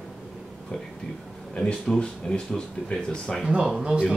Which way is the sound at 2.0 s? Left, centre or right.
Centre.